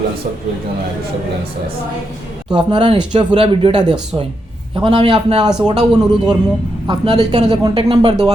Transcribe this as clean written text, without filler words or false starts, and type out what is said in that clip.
অ্যাম্বুলেন্সর প্রয়োজন হয়, সব অ্যাম্বুলেন্স আছে। তো আপনারা নিশ্চয় পুরা ভিডিওটা দেখছইন। এখন আমি আপনার কাছে ওটাও অনুরোধ করমু, আপনার এখানে যে কন্ট্যাক্ট নাম্বার দেওয়া।